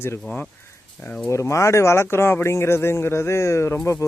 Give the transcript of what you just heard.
இருக்கும். ஒரு மாடு வளர்க்குறோம் அப்படிங்கிறதுங்கிறது ரொம்ப.